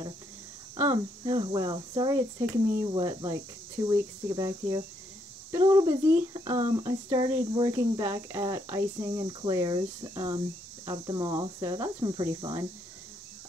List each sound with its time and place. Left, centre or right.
0.7 s speech: centre